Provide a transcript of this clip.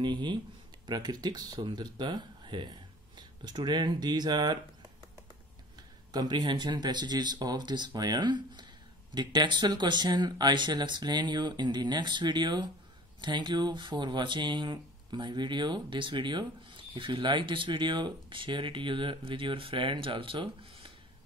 ही प्राकृतिक सुंदरता है। तो student, these are comprehension passages of this poem. The textual question I shall explain you in the next video. Thank you for watching my video, this video. If you like this video, share it with your friends also.